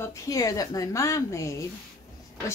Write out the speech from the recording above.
Up here that my mom made. Well,